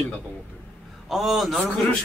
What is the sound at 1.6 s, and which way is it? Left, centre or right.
Speech, left.